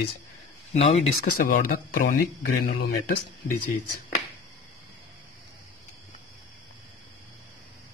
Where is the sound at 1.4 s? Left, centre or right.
Left.